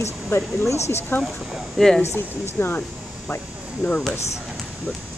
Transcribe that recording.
But at least he's comfortable. Yeah. He's not like nervous. But.